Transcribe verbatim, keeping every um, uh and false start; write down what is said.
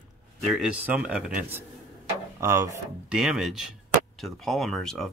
There is some evidence of damage to the polymers of